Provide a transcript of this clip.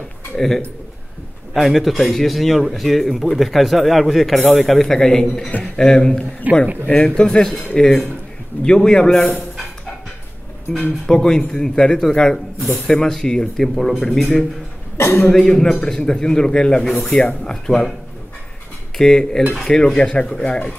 Ernesto está ahí, sí, ese señor así descansado, algo así descargado de cabeza que hay ahí. Bueno, entonces yo voy a hablar un poco, intentaré tocar dos temas si el tiempo lo permite. Uno de ellos es una presentación de lo que es la biología actual, que es lo que